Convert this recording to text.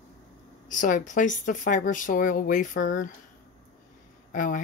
So I placed the Fibersoil wafer. Oh, I